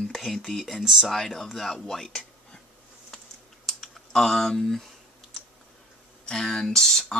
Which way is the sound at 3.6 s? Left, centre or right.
Centre.